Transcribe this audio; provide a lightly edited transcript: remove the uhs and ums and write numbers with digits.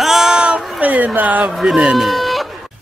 Amina binene.